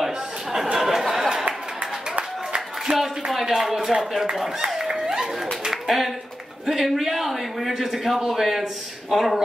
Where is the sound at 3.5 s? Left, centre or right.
Centre.